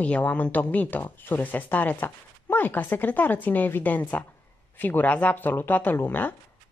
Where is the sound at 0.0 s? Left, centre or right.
Centre.